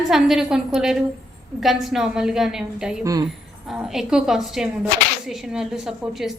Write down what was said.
అందరూ కొనుక్కోలేరు. గన్స్ నార్మల్గానే ఉంటాయి. ఎక్కువ కాస్ట్ ఏమి ఉండవు. అసోసియేషన్ వాళ్ళు సపోర్ట్ చేస్తారు.